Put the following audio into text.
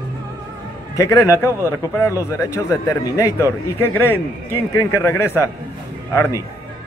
¿Qué creen? Acabo de recuperar los derechos de Terminator. ¿Y qué creen? ¿Quién creen que regresa? Arnie.